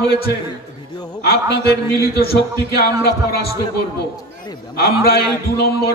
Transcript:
হয়েছে। আপনাদের মিলিত শক্তিকে আমরা পরাস্ত করব। আমরা এই 2 নম্বর।